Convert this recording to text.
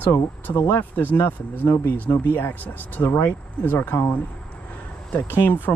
So to the left, there's nothing. There's no bees, no bee access. To the right is our colony that came from.